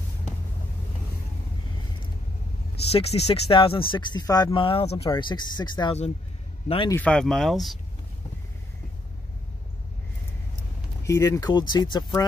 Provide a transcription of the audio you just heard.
66,065 miles. I'm sorry, 66,095 miles. Heated and cooled seats up front.